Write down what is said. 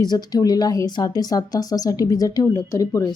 भिजत ठेवलेलं आहे. 6 ते 7 तासासाठी भिजत ठेवलं तरी पुरेसं.